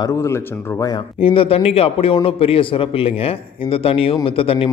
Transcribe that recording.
60 லட்சம் ரூபாயாம். இந்த தண்ணிக்கு அப்படி ஒன்றும் பெரிய சிறப்பு இல்லைங்க. இந்த தண்ணியும் மித்த தண்ணி.